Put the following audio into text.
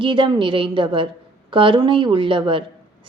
இங்கிதம் நிறைந்தவர், கருணை உள்ளவர்.